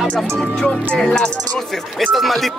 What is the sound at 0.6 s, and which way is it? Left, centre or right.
Speech, centre.